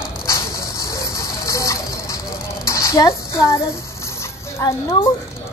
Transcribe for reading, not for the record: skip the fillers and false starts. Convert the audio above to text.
Just got a new.